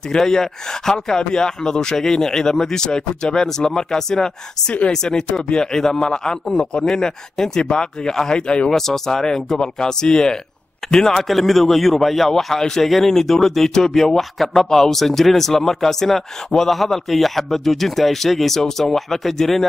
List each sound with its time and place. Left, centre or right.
0.2 s a man's voice: centre
8.6 s a man's voice: centre